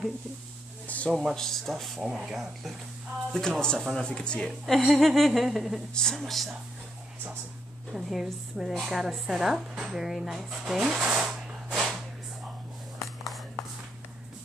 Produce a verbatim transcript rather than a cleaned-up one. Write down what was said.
So much stuff. Oh my god. Look. Look at all the stuff. I don't know if you could see it. So much stuff. It's awesome. And here's where they've got us set up. Very nice space.